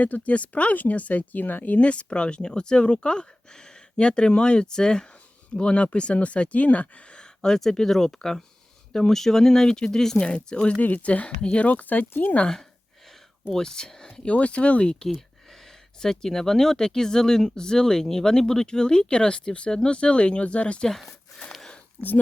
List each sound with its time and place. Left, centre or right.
0.0 s speech: left
1.8 s speech: left
7.2 s speech: centre
10.2 s speech: left
10.8 s speech: left
13.6 s speech: centre
14.3 s speech: left
16.0 s speech: centre; by 20.8 s left
20.8 s speech: centre
22.0 s speech: right